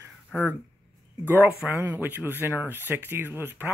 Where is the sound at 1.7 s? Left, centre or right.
Right.